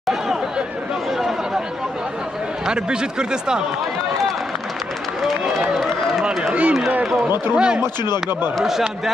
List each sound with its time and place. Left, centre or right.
0.0 s chatter: centre
2.6 s speech: centre
6.5 s a man's voice: right
7.5 s speech: right